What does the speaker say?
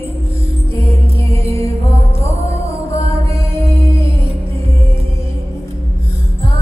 Тільки в око.